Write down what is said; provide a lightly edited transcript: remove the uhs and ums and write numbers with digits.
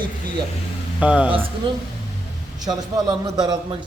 İpliği yapıyor. Ha. Baskının çalışma alanını daraltmak.